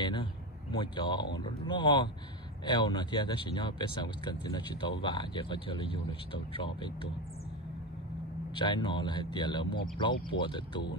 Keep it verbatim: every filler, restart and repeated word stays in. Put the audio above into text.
Nó mua cho nó lo eo nó thì ta chỉ nhau bé sang cần thì nó chỉ tàu vả chỉ có chơi là dùng nó chỉ tàu cho bé tua trái nó là tiền là mua bao bùa từ tù.